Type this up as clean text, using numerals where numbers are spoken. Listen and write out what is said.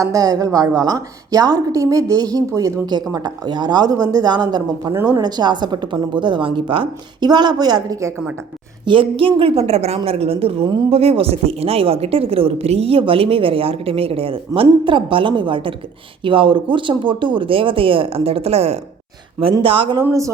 அந்தணர்கள் வாழ்வாளாம். யாருக்கிட்டையுமே தேகின்னு போய் எதுவும் கேட்க மாட்டாள். யாராவது வந்து தானம் தர்மம் பண்ணணும்னு நினச்சி ஆசைப்பட்டு பண்ணும்போது அதை வாங்கிப்பா. இவாளாக போய் யார்கிட்டையும் கேட்க மாட்டாள். யஜ்யங்கள் பண்ணுற பிராமணர்கள் வந்து ரொம்பவே வசதி. ஏன்னா இவா கிட்ட இருக்கிற ஒரு பெரிய வலிமை வேறு யார்கிட்டையுமே கிடையாது. மந்திர பலம் இவாள்கிட்ட இருக்குது. இவா ஒரு கூர்ச்சம் போட்டு ஒரு தேவதையை அந்த இடத்துல வந்தாகணும்னு.